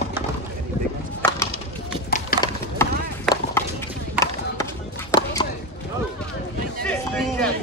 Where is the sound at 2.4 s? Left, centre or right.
Centre.